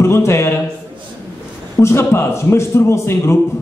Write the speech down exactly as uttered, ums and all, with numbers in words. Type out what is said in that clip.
Pergunta era: os rapazes masturbam-se em grupo?